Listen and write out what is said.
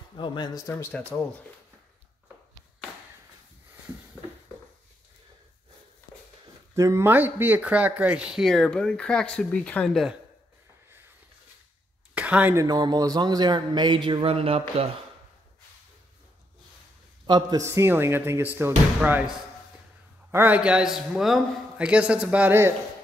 Oh man, this thermostat's old. There might be a crack right here, but I mean, cracks would be kind of normal as long as they aren't major running up the ceiling. I think it's still a good price. All right, guys. Well, I guess that's about it.